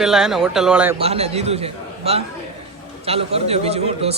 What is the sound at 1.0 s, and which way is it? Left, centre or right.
A man's voice, centre.